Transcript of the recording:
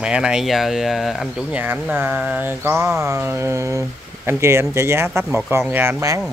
Mẹ này giờ anh chủ nhà anh có anh kia anh trả giá tách một con ra anh bán.